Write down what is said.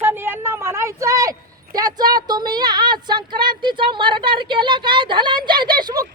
यांना म्हणायचंय, त्याचं तुम्ही आज संक्रांतीचं मर्डर केलं काय धनंजय देशमुख?